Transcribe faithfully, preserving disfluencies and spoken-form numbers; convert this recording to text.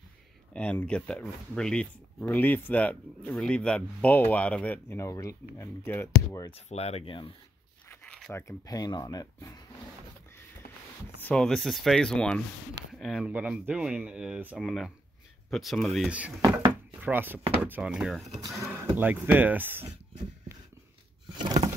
and get that relief, relief that, relieve that bow out of it, you know, and get it to where it's flat again, so I can paint on it. So this is phase one, and what I'm doing is I'm gonna put some of these cross supports on here like this.